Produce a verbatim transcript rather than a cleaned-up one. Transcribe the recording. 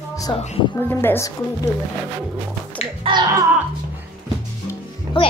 So we can basically do whatever we want to do. Ah! Okay.